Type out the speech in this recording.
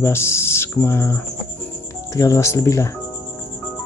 13 lebih lah.